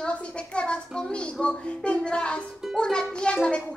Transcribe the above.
Si te quedas conmigo, tendrás una tienda de juguetes.